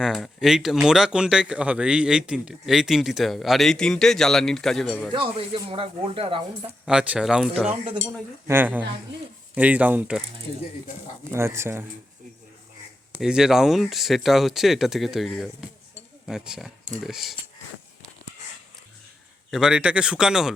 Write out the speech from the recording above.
হ্যাঁ, এই মোড়া কোনটায় হবে? এই তিনটিতে হবে। আর এই তিনটে জ্বালানির কাজে ব্যবহার এটা হবে এই যে মোড়া গোলটা, রাউন্ডটা। আচ্ছা, রাউন্ডটা। রাউন্ডটা দেখুন, এই যে। হ্যাঁ হ্যাঁ, এই রাউন্ডটা। আচ্ছা, এই যে রাউন্ড, সেটা হচ্ছে এটা থেকে তৈরি হবে। আচ্ছা, বেশ। এবার এটাকে শুকানো হলো।